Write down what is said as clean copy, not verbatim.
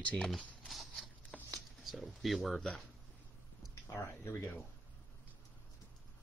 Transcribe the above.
Team. So be aware of that. All right, here we go.